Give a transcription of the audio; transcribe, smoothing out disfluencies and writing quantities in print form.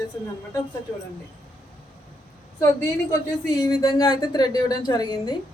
అనమాట. ఒకసారి చూడండి. సో దీనికి వచ్చేసి ఈ విధంగా అయితే థ్రెడ్ ఇవ్వడం జరిగింది.